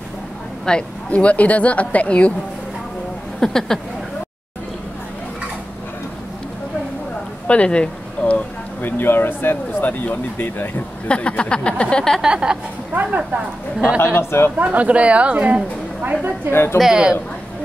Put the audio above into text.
Like, it doesn't attack you. What is it? When you are sent to study, you only date, right? That's what you get. 닮았다. 아, 닮았어요? 아, 그래요? 많이 듣지? 네, 좀 네. 들어요.